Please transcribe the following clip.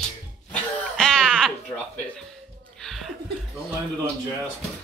Drop it. Don't land it on Jasper.